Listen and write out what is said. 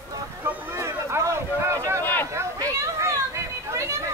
Couple in. Come on.